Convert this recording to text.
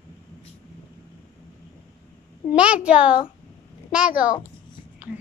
Meadow. Meadow.